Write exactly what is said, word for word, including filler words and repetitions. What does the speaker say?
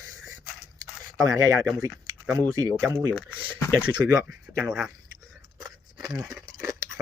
တောင်ရတဲ့ရပြောင်းမှုစီပြောင်းမှုစီတွေကိုပြောင်းမှုတွေကိုပြန်ချွေချွေပြီးတော့ပြန်လော်ထား။